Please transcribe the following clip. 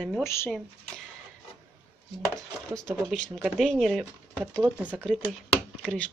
Замерзшие. Вот. Просто в обычном контейнере под плотно закрытой крышкой.